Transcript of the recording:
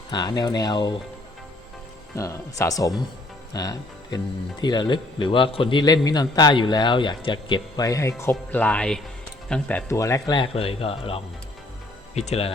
หาแนว สะสมนะเป็นที่ระลึกหรือว่าคนที่เล่นมินอนต้าอยู่แล้ว อยากจะเก็บไว้ให้ครบลายตั้งแต่ตัวแรก ๆ เลยก็ลอง พิจารณา